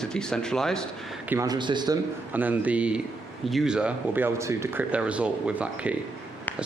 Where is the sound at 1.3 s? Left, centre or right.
Centre.